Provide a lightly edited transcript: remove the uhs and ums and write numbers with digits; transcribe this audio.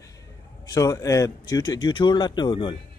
So, do you tour a lot now, Noel?